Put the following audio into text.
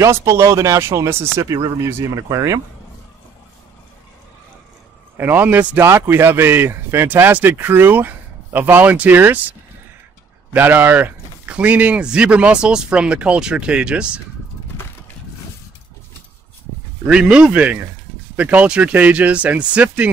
Just below the National Mississippi River Museum and Aquarium. And on this dock, we have a fantastic crew of volunteers that are cleaning zebra mussels from the culture cages, removing the culture cages and sifting.